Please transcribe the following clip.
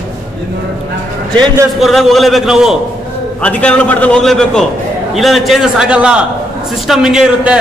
Changes ಕೊಡದಾಗ ಹೋಗ್ಲೇಬೇಕು ನಾವು, ಅಧಿಕಾರಿಗಳ ಮಟ್ಟದಲ್ಲಿ ಹೋಗ್ಲೇಬೇಕು, ಇಲ್ಲಾಂದ್ರೆ ಚೇಂಜಸ್ ಆಗಲ್ಲ, ಸಿಸ್ಟಮ್ ಹಿಂಗೆ ಇರುತ್ತೆ.